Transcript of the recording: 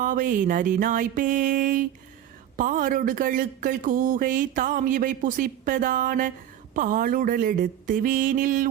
பாவை நரிநாய் பேய் பாரொடு கழுக்கள் கூகை தாம் இவை புசிப்பதான பாலுடல் எடுத்து வீணில்.